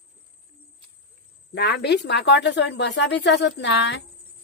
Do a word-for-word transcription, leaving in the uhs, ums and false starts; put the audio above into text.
डांबीस माका वाटलं सोयन बसा बीच असत नाही.